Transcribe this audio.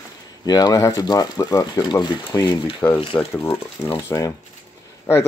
Yeah, I'm gonna have to not let them be clean because that could, you know what I'm saying? All right.